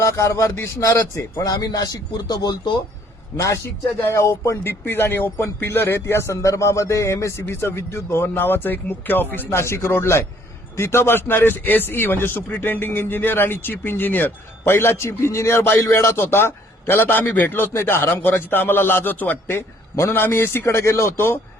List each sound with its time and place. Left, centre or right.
0.0 s a man's voice: left
1.5 s a man's voice: left
3.3 s a man's voice: left